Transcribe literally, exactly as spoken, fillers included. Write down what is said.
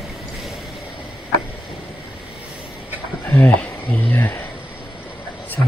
Đây, thì xong.